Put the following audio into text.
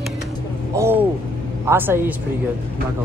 Oh, acai is pretty good.